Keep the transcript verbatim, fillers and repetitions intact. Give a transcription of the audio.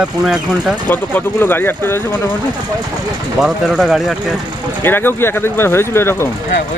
পৌনে এক ঘন্টা। কত কতগুলো গাড়ি আটকে রয়েছে মোটামুটি? বারো তেরোটা গাড়ি আটকে আছে। এর আগেও কি একাধিকবার হয়েছিল এরকম?